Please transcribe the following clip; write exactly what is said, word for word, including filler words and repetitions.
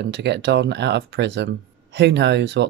To get Don out of prison. Who knows what